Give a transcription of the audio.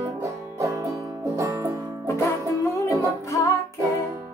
I got the moon in my pocket.